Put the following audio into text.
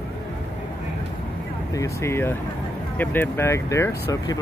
You see a M&M bag there, so people